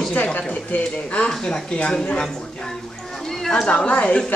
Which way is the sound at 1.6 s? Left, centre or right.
Left.